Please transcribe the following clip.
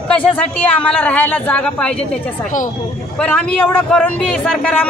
कशासाठी? आम्हाला राहायला जागा पाहिजे त्याच्यासाठी. पण आम्ही एवढं करून बी सरकार.